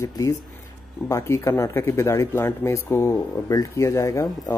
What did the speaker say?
Please. बाकी कर्नाटका के बिदाड़ी plant में इसको बिल्ड किया जाएगा।